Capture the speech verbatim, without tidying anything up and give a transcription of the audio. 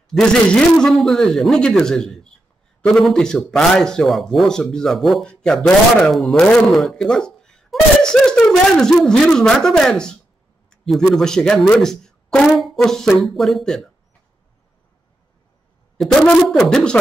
Desejemos ou não desejemos? Ninguém deseja isso. Todo mundo tem seu pai, seu avô, seu bisavô, que adora um nono, que gosta. Mas eles estão velhos e o vírus mata velhos. E o vírus vai chegar neles com ou sem quarentena. Então nós não podemos